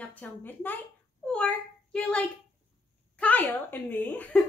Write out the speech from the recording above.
Up till midnight, or you're like Kyle and me.